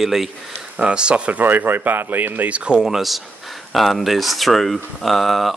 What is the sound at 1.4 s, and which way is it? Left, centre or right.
Speech, right.